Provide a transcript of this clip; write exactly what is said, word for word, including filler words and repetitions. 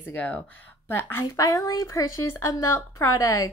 Ago, but I finally purchased a Milk product.